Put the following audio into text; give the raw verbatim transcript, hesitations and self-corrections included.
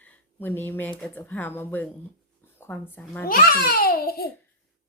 มื้อนี้แม่ก็จะพามาเบิ่งความสามารถพิเศษ